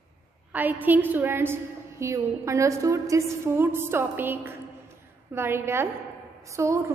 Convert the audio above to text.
I think students, you understood this fruits topic very well. So.